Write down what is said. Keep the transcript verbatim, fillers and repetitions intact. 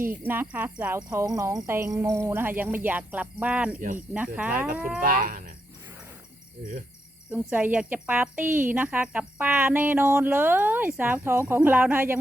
อีกนะคะ สาวท้องน้องแตงโมนะคะ ยังไม่อยากกลับบ้านอีกนะคะ เกิดกับคุณป้านะ เออ สงสัยอยากจะปาร์ตี้นะคะ กับป้าแน่นอนเลย สาวท้องของเรานะคะยัง